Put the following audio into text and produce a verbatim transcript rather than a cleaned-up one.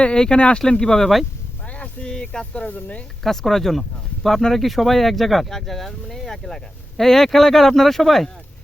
এইখানে আসলেন কিভাবে ভাই? ভাই আসছি কাজ করার জন্য। কাজ করার জন্য। তো আপনারা কি সবাই এক জায়গার? এক জায়গার, মানে এক এলাকার। এই এক এলাকার আপনারা সবাই?